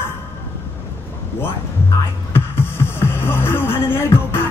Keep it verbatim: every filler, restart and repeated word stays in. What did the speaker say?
What? I 폭주하는 일곱.